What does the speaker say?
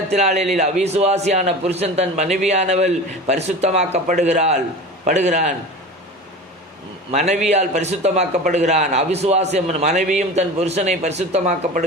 அவிசுவாசியான புருஷன் தன் மனைவியானவள் பரிசுத்தமாக்கப்படுகிறான். மனைவியால் பரிசுத்தமாக்கப்படுகிறான். அவிசுவாசி மனைவியும் தன் புருஷனை பரிசுத்தமாக்கப்படுகிறான்.